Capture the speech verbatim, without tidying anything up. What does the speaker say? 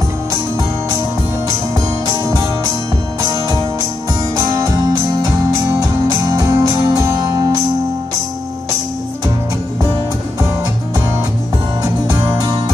(no speech)